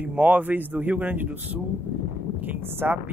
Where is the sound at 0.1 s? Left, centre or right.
Right.